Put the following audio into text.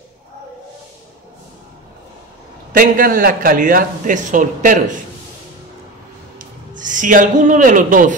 Tengan la calidad de solteros. Si alguno de los dos